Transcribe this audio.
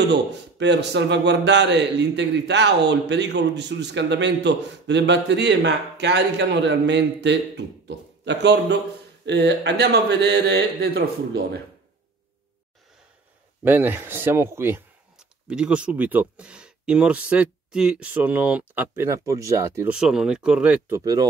Per salvaguardare l'integrità o il pericolo di surriscaldamento delle batterie, ma caricano realmente tutto, d'accordo? Andiamo a vedere dentro al furgone. Bene, siamo qui. Vi dico subito, i morsetti sono appena appoggiati, lo so, non è corretto, però.